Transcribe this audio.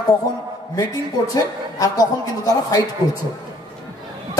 কখন মেটিং করছে আর কখন কিন্তু তারা ফাইট করছে।